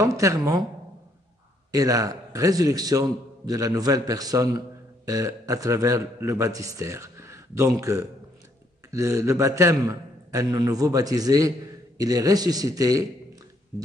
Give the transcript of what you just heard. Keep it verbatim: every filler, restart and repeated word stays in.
L'enterrement et la résurrection de la nouvelle personne euh, à travers le baptistère. Donc, euh, le, le baptême, un nouveau baptisé, il est ressuscité.